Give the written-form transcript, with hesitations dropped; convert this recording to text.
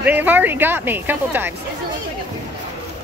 They've already got me a couple times.